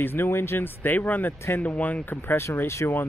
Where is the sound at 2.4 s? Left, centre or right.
Left.